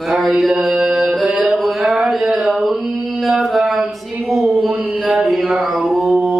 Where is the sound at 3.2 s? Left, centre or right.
Centre.